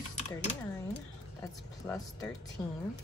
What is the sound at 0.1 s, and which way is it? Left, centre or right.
Typing, centre.